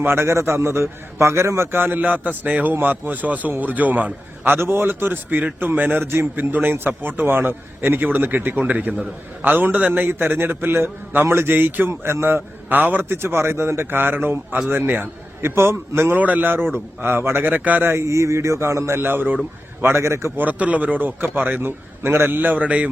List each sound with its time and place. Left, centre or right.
0.0 s a man's voice: right
16.1 s a man's voice: right
17.9 s speech: right
20.4 s a man's voice: centre